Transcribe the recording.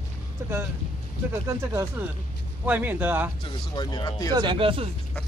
这个跟这个是外面的啊，这个是外面啊，这两个是。